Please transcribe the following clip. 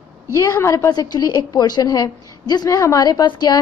ये हमारे पास एक्चुअली एक पोर्शन है जिसमें हमारे पास क्या।